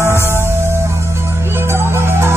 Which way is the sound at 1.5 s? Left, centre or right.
Right.